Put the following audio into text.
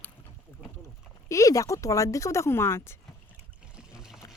এই দেখো তলার দিকেও দেখো মাছ।